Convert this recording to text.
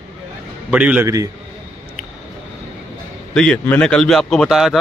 बड़ी भी लग रही है। देखिए मैंने कल भी आपको बताया था।